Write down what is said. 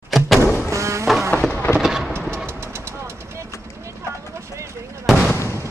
哦，你唱那个声音声音的吧。